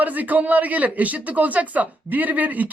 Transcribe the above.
İkonlar gelir. Eşitlik olacaksa 1-1, 2.